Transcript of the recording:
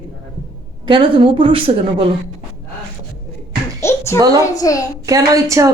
কেন তুমি উপরে উঠছো কেন বলো? ইচ্ছা বলো। হয়েছে। কেন ইচ্ছা?